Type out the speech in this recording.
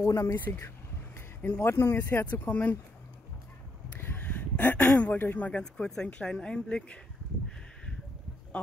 Corona-mäßig in Ordnung ist, herzukommen. Wollte euch mal ganz kurz einen kleinen Einblick.